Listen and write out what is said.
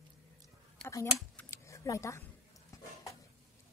अब खाएंगे हम रायता।